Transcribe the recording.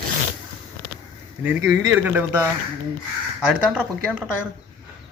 പിന്നെ എനിക്ക് വീഡിയോ എടുക്കണ്ടേ മുത്താ? അടുത്താണ്ടാ പൊക്കിയാണ്ടാ ടയർ.